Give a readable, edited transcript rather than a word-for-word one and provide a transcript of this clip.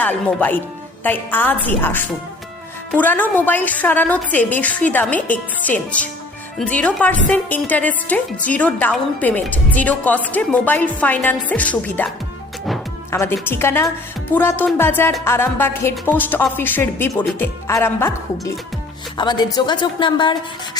লাল mobile. তাই আজই আসুন। পুরানো মোবাইল সারানোর চেয়ে বেশি দামে এক্সচেঞ্জ, 0% ইন্টারেস্টে, zero down payment, zero কস্টে mobile ফাইন্যান্সের সুবিধা। আমাদের ঠিকানা পুরাতন বাজার, আরামবাগ হেড পোস্ট অফিসের বিপরীতে, আরামবাগ, হুগলি। আমাদের যোগাযোগ নাম্বার।